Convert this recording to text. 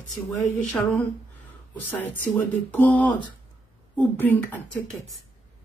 Tiwe Sharon Osaetiwe, the God who bring and take it.